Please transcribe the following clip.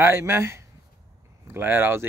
All right, man. Glad I was